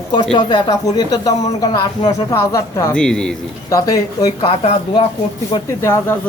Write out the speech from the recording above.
কষ্ট হচ্ছে, একটা ফুরিয়েতের দাম মনে করেন 800-900 টাকা, 1000 টাকা। জি জি জি। তাতে ওই কাটা ধোয়া করতে করতে দেখা যায়।